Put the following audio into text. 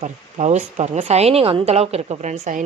பாருங்கள், ப்ளவுஸ் பாருங்கள், சைனிங் அந்தளவுக்கு இருக்குது ஃப்ரெண்ட்ஸ்.